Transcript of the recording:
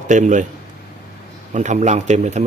เต็มเลย มันทำรังเต็มเลยท่าน